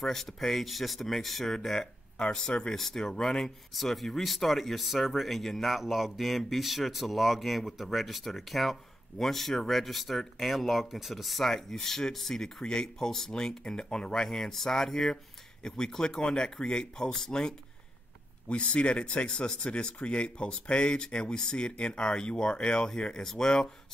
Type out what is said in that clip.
Refresh the page just to make sure that our server is still running. So if you restarted your server and you're not logged in, be sure to log in with the registered account. Once you're registered and logged into the site, you should see the create post link on the right hand side here. If we click on that create post link, we see that it takes us to this create post page, and we see it in our URL here as well.